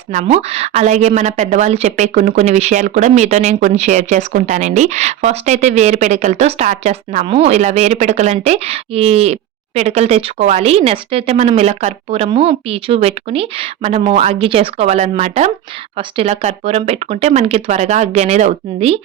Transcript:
అలాగే మన పెద్దవాళ్ళు చెప్పే కొన్ని కొన్ని విషయాలు కూడా మీతో నేను కొన్ని షేర్ చేసుకుంటానండి. ఫస్ట్ అయితే వేరు పిడకలతో స్టార్ట్ చేస్తున్నాము. ఇలా వేరు పిడకలు అంటే ఈ పిడకలు తెచ్చుకోవాలి. నెక్స్ట్ అయితే మనం ఇలా కర్పూరము పీచు పెట్టుకుని మనము అగ్గి చేసుకోవాలన్నమాట. ఫస్ట్ ఇలా కర్పూరం పెట్టుకుంటే మనకి త్వరగా అగ్గి అనేది అవుతుంది.